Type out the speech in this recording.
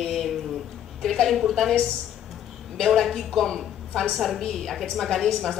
Crec que l'important és veure aquí com fan servir aquests mecanismes.